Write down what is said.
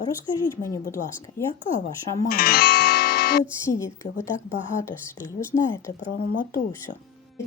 Розкажіть мені, будь ласка, яка ваша мама? Молодці, дітки, ви так багато слів знаєте про матусю.